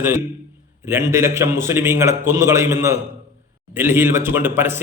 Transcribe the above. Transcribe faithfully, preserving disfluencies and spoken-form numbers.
രണ്ട് ലക്ഷം മുസ്ലിമീങ്ങളെ കൊന്നുകളയുമെന്ന് ഡൽഹിയിൽ വെച്ചുകൊണ്ട് പരസ്യ.